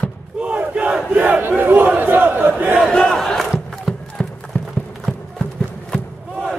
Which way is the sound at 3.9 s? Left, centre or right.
Centre.